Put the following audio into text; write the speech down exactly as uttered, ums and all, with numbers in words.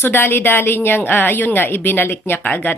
So dali-dali niyang, uh, ayun nga, ibinalik niya kaagad.